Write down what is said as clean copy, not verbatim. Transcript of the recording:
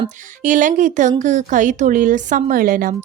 இலங்கை தெங்கு கைத்தொழில் சம்மேளனம்.